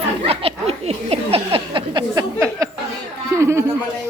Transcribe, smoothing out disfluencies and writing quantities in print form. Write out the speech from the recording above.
Suzuki. Naman.